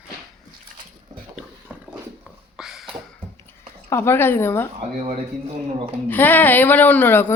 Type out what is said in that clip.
পাপার কাছে দে মা। আগেবারে কিন্তু অন্যরকম। হ্যাঁ, এবারে অন্যরকম।